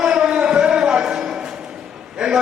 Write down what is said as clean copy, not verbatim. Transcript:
பேரூராட்சி.